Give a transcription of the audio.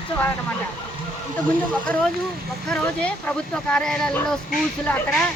అనమాట. ఇంతకుముందు ఒక్కరోజే ప్రభుత్వ కార్యాలయాల్లో, స్కూల్స్లో అక్కడ.